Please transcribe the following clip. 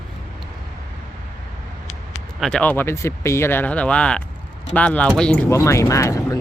อาจจะออกมาเป็น 10 ปีกันแล้วนะครับแต่ว่า บ้านเราก็ยังถือว่าใหม่มากครับรุ่น